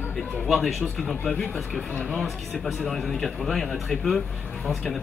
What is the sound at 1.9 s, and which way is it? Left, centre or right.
Speech, left.